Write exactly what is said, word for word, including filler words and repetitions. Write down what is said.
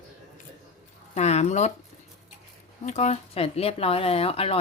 สามรส ก็เสร็จเรียบร้อยแล้วอร่อย